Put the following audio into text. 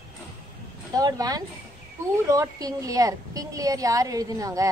Third one, who wrote King Lear? King Lear யார் எழுதினாங்க?